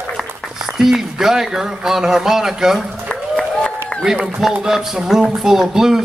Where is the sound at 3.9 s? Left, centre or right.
Left.